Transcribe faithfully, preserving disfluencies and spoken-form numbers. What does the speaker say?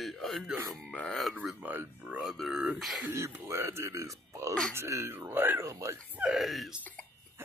I'm gonna mad with my brother. He planted his puppies right on my face.